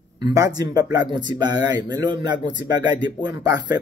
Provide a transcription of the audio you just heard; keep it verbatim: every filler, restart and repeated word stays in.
M pa di m pap lage yon ti bagay, men lè m lage yon ti bagay, depi m pa fè.